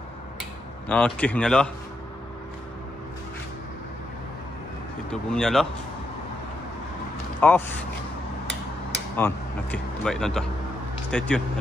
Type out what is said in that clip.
Okey, menyala. Itu pun menyala. Off. On. Okey, terbaik tuan-tuan. Stay tune.